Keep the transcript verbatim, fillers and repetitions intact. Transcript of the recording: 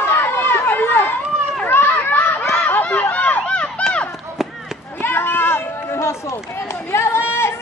Good hustle.